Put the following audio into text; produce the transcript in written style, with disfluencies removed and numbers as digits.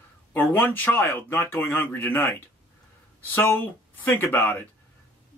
Or one child not going hungry tonight. So, think about it.